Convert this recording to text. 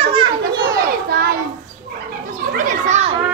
Sal.